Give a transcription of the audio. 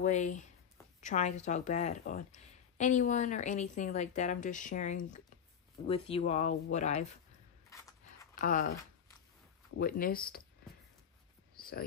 Way trying to talk bad on anyone or anything like that. I'm just sharing with you all what I've witnessed. So.